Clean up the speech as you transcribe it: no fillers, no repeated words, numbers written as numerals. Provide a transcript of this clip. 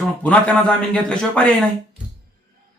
पुन्हा त्यांना जामीन घेतल्याशिवाय पर्याय नाही.